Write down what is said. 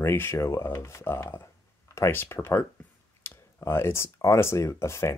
Ratio of price per part. It's honestly a